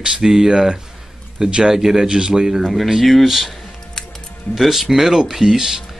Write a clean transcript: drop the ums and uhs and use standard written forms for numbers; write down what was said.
The jagged edges later. I'm going to use this middle piece.